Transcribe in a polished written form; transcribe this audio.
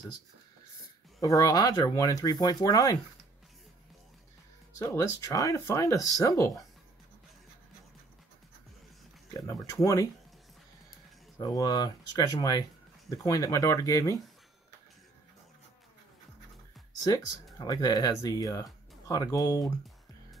Overall odds are 1 in 3.49. So let's try to find a symbol. Got number 20. So scratching the coin that my daughter gave me. 6. I like that it has the pot of gold.